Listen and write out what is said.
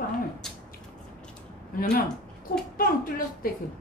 왜냐면 콧방 뚫렸을 때 그.